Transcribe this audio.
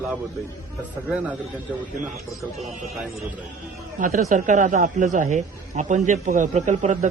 लाभ होतोय. त्या सगळ्या नागरिकांच्या वतीनं हा प्रकल्पाला आमचा कायम विरोध राहील. मात्र सरकार आता आपलंच आहे. आपण जे प्रकल्प रद्द.